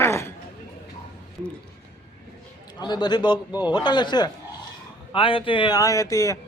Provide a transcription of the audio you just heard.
અમે બધી હોટલ જ છે. આ હતી, આ હતી.